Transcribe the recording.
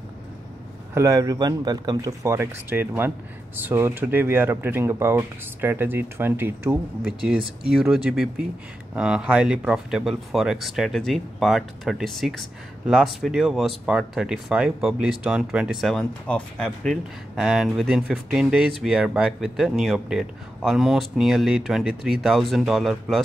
Hello everyone, welcome to Forex Trade One. So today we are updating about strategy 22, which is EURGBP, highly profitable forex strategy part 36. Last video was part 35, published on 27th of April, and within 15 days we are back with a new update. Almost nearly $23,000 plus.